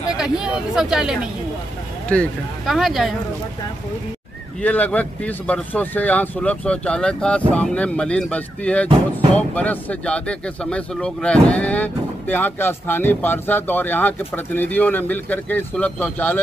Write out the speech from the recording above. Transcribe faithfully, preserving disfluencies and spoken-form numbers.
कहीं शौचालय नहीं है। ठीक है, कहाँ जाए हम लोग? ये लगभग तीस वर्षों से यहाँ सुलभ शौचालय था। सामने मलिन बस्ती है जो सौ बरस से ज्यादा के समय से लोग रह रहे हैं। तो यहाँ के स्थानीय पार्षद और यहाँ के प्रतिनिधियों ने मिलकर के सुलभ शौचालय।